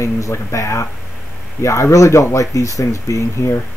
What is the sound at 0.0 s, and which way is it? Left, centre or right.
Speech, left.